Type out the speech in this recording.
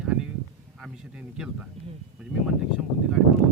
आणि आमिष त्यांनी केलता. म्हणजे मी म्हणते की शंभून ती गाडी पळवत.